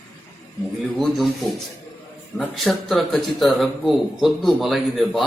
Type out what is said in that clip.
ಮುಗಿಲಿಗೂ ಜೊಂಪು. ನಕ್ಷತ್ರ ಖಚಿತ ರಗ್ಗು ಹೊದ್ದು ಮಲಗಿದೆ.